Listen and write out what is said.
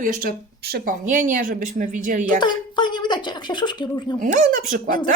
Jeszcze przypomnienie, żebyśmy widzieli, jak. Tutaj fajnie widać, jak się szyszki różnią. No na przykład, tak?